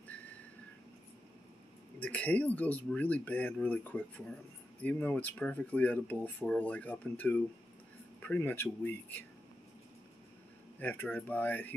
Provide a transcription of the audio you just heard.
The kale goes really bad really quick for him, even though it's perfectly edible for like up into pretty much a week after I buy it.